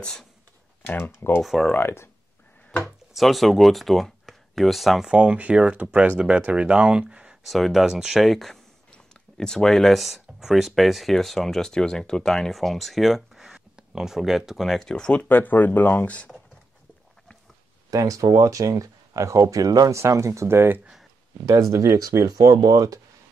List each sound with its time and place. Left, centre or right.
0.9 s speech: left
1.4 s speech: centre
1.8 s speech: left
3.2 s speech: centre
5.1 s speech: right
7.4 s speech: centre
14.7 s speech: centre
15.2 s speech: left
18.4 s speech: right
21.5 s speech: right